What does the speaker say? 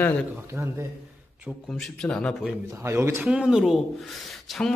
될 것 같긴 한데 조금 쉽진 않아 보입니다. 아, 여기 창문으로.